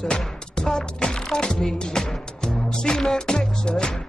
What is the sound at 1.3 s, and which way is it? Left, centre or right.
Music, centre.